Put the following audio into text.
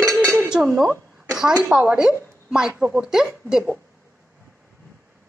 মিনিটের জন্য হাই পাওয়ারে মাইক্রো করতে দেব।